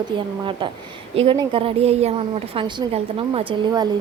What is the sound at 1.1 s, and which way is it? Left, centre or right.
A woman's voice, centre.